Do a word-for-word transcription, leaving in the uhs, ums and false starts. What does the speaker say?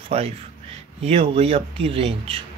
five, ये हो गई आपकी रेंज।